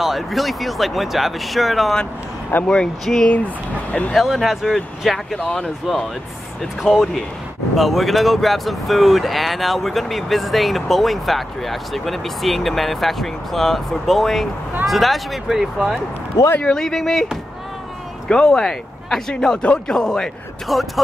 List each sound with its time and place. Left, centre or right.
0.0 s speech: centre
2.6 s speech: centre
3.3 s speech: left
4.2 s speech: centre
5.4 s speech: centre
5.9 s speech: centre
6.8 s speech: centre
16.6 s speech: centre
18.3 s speech: centre
20.6 s speech: centre